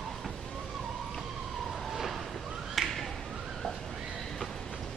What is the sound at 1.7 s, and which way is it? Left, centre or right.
Police car, centre.